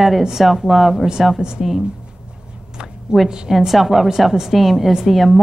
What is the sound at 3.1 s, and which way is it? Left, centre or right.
Speech, right.